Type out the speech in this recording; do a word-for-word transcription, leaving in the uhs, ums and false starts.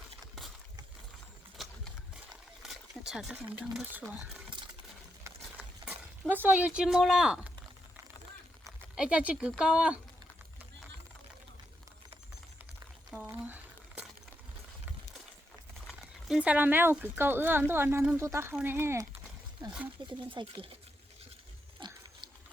Nó chả ra thằng đang có xóa. Có xóa yêu chim mô là. Ai cha chỉ cứ cao à. Ờ. Bên xa là mèo cứ cao ưa, tôi ăn nó tôi tao hao nè. Ờ, cái tôi bên xa cứ.